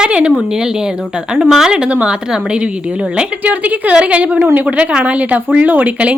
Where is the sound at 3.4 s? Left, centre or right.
Right.